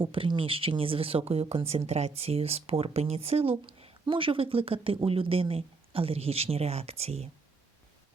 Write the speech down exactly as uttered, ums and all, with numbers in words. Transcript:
У приміщенні з високою концентрацією спор пеніцилу може викликати у людини алергічні реакції.